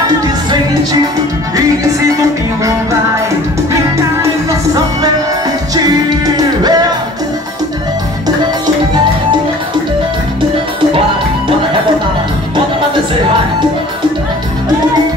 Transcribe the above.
De frente, e esse domingo vai ficar em nossa mente. Bora, bora rebotar, bota pra descer, vai.